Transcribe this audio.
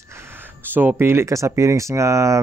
So pili ka sa pairings nga.